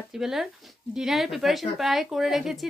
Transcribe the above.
রাত্রিবেলার ডিনারের প্রিপারেশন প্রায় করে রেখেছি।